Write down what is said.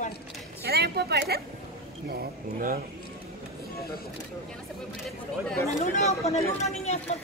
¿Ya también puedo aparecer? No. Una. Con el uno, niñas, por